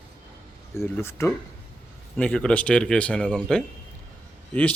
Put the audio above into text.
ఇది లిఫ్ట్. మీకు ఇక్కడ స్టేర్ కేస్ అనేది ఉంటాయి. ఈస్ట్.